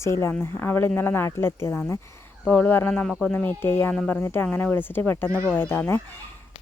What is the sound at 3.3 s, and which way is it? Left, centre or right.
Speech, left.